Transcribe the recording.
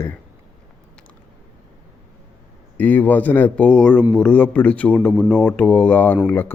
ഈ വചനം എപ്പോഴും മുറുകെ പിടിച്ചുകൊണ്ട് മുന്നോട്ട് പോകാനുള്ള.